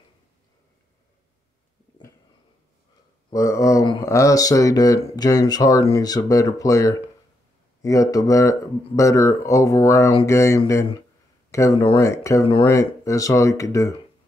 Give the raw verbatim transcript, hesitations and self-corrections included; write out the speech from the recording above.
But um, I say that James Harden is a better player. He got the better, better overall game than Kevin Durant. Kevin Durant, that's all he could do.